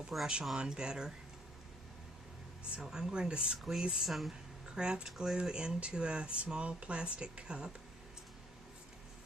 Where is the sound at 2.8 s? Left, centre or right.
Centre.